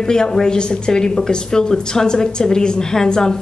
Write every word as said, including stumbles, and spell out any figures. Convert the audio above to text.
Outrageous activity book is filled with tons of activities and hands-on.